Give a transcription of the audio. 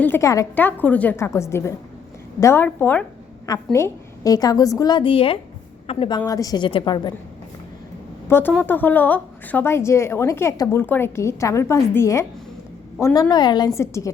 থেকে আরেকটা খুরুজের কাগজ দিবে। দেওয়ার পর আপনি এই কাগজগুলো দিয়ে আপনি বাংলাদেশে যেতে পারবেন। প্রথমত হলো, সবাই যে অনেকে একটা ভুল করে কি, ট্রাভেল পাস দিয়ে অন্যান্য এয়ারলাইন্সের টিকিট।